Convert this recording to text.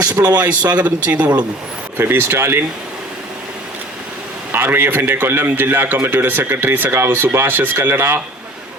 ഊഷ്മളമായി സ്വാഗതം ചെയ്തുകൊള്ളുന്നു. ഫെബി സ്റ്റാലിൻ, RYFന്റെ കൊല്ലം ജില്ലാ കമ്മിറ്റിയുടെ സെക്രട്ടറി സഖാവ് സുഭാഷ് എസ് കല്ലട.